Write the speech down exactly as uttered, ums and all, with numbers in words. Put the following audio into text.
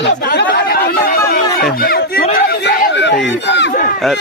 और।